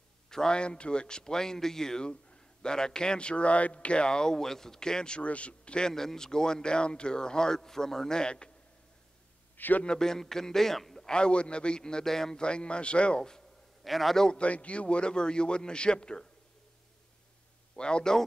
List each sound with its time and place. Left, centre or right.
0.3 s speech: centre
9.6 s a man's voice: left
9.8 s a man's voice: centre
11.1 s speech: left
12.4 s speech: left
13.8 s a man's voice: centre
14.3 s speech: left
17.7 s speech: left